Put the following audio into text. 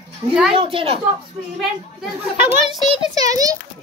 You your dinner. Stop screaming. I want to see the telly.